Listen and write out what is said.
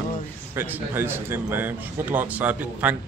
Bits and pieces in there. Would like to say a big thank